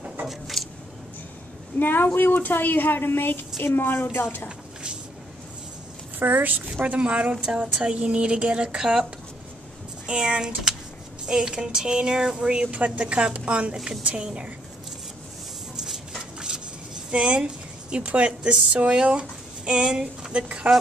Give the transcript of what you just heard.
Now we will tell you how to make a model delta. First, for the model delta, you need to get a cup and a container where you put the cup on the container. Then you put the soil in the cup.